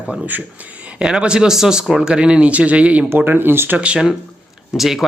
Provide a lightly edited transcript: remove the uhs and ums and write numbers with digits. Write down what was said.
રાખવાનું છે. એના પછી દોસ્તો, સ્ક્રોલ કરીને નીચે જઈએ, ઇમ્પોર્ટન્ટ ઇન્સ્ટ્રક્શન જે એકવાર.